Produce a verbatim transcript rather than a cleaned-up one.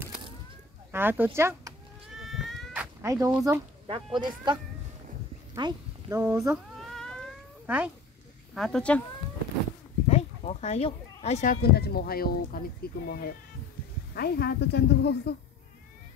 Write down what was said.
ハートちゃん。はい、どうぞ。抱っこですか。はい、どうぞ。はい、ハートちゃん。はい、おはよう。はい、シャーくんたちもおはよう。かみつきくんもおはよう。はい、ハートちゃんどうぞ。